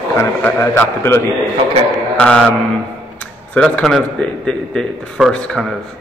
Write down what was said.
Kind of adaptability. Okay. So that's kind of the first kind of